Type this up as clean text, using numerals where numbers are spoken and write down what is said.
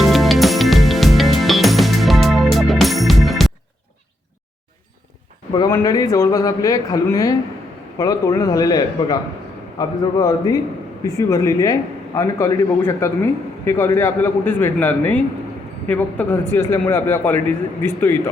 बघा मंडळी, जवळपास आपले खालून हे फळं तोडणं झालेले आहेत. बघा, आपली जवळपास अर्धी पिशवी भरलेली आहे आणि क्वालिटी बघू शकता तुम्ही. हे क्वालिटी आपल्याला कुठेच भेटणार नाही. हे फक्त घरची असल्यामुळे आपल्याला क्वालिटी दिसतो इथं.